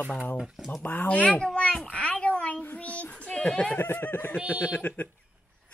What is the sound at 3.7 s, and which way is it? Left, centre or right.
A man's voice, left.